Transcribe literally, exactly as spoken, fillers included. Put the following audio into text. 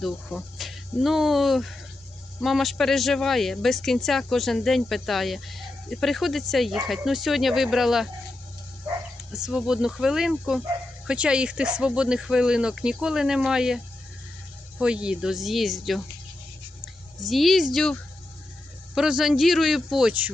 Духу. Ну, мама ж переживає, без кінця кожен день питає. І приходиться їхати. Ну, сьогодні вибрала свободну хвилинку, хоча їх, тих свободних хвилинок, ніколи немає. Поїду, з'їздю. З'їздю, прозондірую почву.